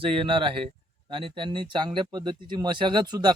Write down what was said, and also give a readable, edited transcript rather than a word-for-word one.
येणार आहे आणि त्यांनी चांगल्या पद्धतीची मशागतसुद्धा.